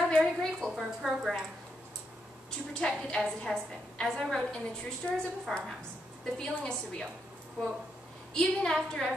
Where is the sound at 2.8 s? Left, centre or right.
Centre.